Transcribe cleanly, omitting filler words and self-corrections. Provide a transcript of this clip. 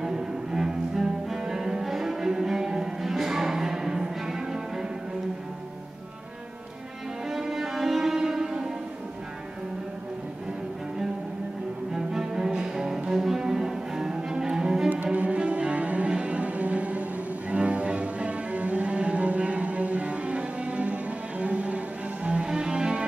(no speech)